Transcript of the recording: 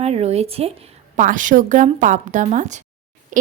আর রয়েছে 500 গ্রাম পাবদা মাছ।